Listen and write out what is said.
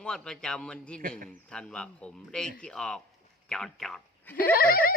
งวดประจำวันที่ 1 ธันวาคม เลขที่ออก จอดจอด